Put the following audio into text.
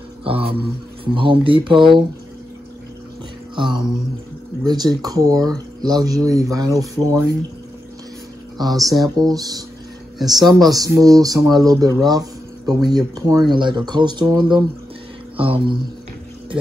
From Home Depot, Rigid Core Luxury Vinyl Flooring samples. And some are smooth, some are a little bit rough, but when you're pouring like a coaster on them, it